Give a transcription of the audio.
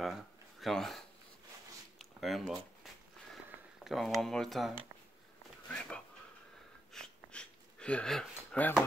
Come on. Rainbow. Come on, one more time. Rainbow. Here, here. Rainbow.